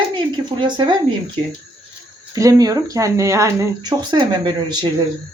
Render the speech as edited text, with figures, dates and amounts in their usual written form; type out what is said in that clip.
Miyim ki Fulya, sever miyim ki? Bilemiyorum ki anne yani. Çok sevmem ben öyle şeyleri.